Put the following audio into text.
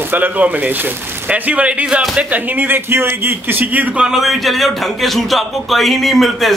Colour combination, ऐसी varieties आपने कहीं नहीं देखी होगी, किसी की दुकानों में भी चले जाओ ढंग के सूट आपको कहीं नहीं मिलते।